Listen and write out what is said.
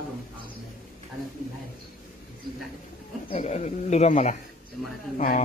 လှူတော့မလား။ အော်။